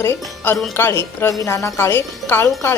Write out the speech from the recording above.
Arun काळे, रवी नाना काळे, काळू काळे.